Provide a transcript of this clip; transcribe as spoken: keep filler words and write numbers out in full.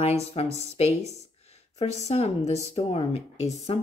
Eyes from space. For some, the storm is something.